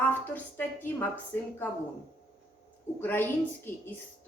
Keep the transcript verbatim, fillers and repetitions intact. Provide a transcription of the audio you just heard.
Автор статті Максим Кавун. Український історик.